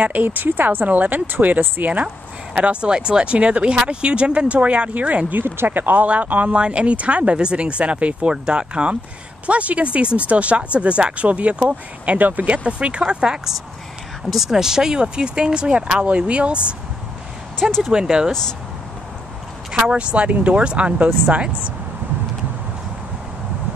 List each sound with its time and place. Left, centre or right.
0.0 s speech: right
2.5 s speech: right
5.4 s speech: right
6.0 s speech: right
6.5 s speech: right
12.6 s speech: right
14.3 s speech: centre; by 16.7 s right
17.6 s speech: centre
19.9 s speech: right